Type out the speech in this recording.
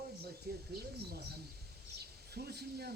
뭐, 그건 뭐 한 수십 년.